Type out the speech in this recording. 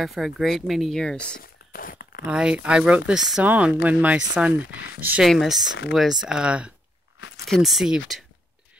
For a great many years. I wrote this song when my son Seamus was conceived.